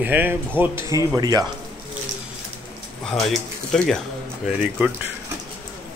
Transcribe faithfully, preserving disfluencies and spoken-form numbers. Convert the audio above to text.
है बहुत ही बढ़िया। हाँ ये उतर गया, वेरी गुड।